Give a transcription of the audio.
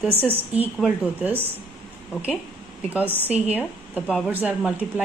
This is equal to this, okay, because see here the powers are multiplied.